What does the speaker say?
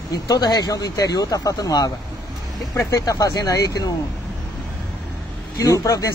Em toda a região do interior está faltando água. O que o prefeito está fazendo aí que não providencia?